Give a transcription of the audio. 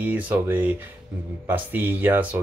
O de pastillas o